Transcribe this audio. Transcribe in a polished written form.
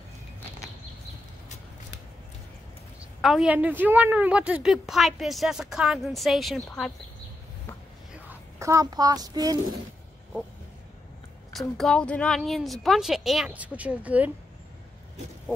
Oh yeah, and if you're wondering what this big pipe is, that's a condensation pipe. Compost bin. Oh, some golden onions, a bunch of ants, which are good.